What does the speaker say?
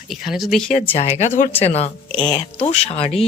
এখানে তো দেখি আর জায়গা ধরছে না, এত শাড়ি।